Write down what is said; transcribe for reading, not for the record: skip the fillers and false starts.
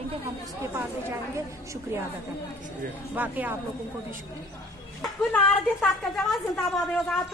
हम उसके पास भी जाएंगे शुक्रिया अदा करने। बाकी आप लोगों को भी शुक्रिया। नार। जिंदाबाद।